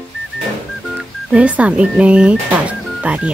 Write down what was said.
ໄດ້ 3x ໃນຕາດຽ